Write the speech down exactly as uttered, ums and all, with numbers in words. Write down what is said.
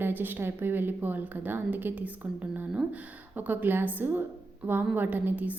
Digest అయిపోయి వెళ్ళిపోవాలి కదా, అందుకే తీసుకుంటున్నాను. ఒక గ్లాసు వామ్ వాటర్ని తీసుకు.